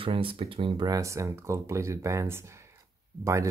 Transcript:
Difference between brass and gold-plated bands by the